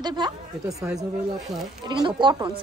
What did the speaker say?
ভাইয়া এটা সাইজ হবে হলো আপনার, এটা কিন্তু কটন।